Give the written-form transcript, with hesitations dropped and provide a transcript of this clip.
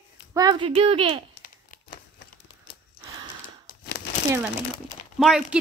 We have to do that. Here, let me help you. Mario, get.